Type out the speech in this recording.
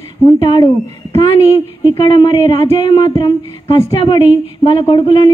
ఉంటాడు. కానీ ఇక్కడ మరి రాజయ్య మాత్రం కష్టపడి వాళ్ళ కొడుకులను.